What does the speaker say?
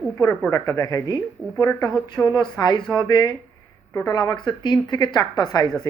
উপরের প্রোডাক্টটা দেখাই দিই। উপরেরটা হলো সাইজ হবে টোটাল আমার কাছে 3 থেকে 4টা সাইজ আছে।